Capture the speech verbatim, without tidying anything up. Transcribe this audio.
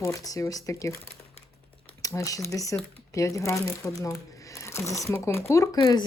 Порції ось таких шістдесят п'ять грамів одна. Зі смаком курки.